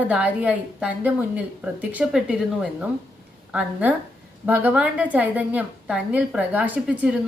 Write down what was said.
ധാരിയായി തന്റെ മുന്നിൽ പ്രത്യക്ഷപ്പെട്ടിരുന്നുവെന്നും അന്ന് ഭഗവാന്റെ ചൈതന്യം തന്നിൽ പ്രകാശിപ്പിച്ചിരുന്നു.